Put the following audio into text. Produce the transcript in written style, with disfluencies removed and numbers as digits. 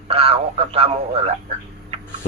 56 กับ 36 นั่นแหละ